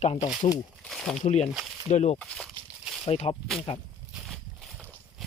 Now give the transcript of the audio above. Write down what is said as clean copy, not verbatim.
การต่อสู้ของทุเรียนด้วยโรค ไฟท็อปนะครับ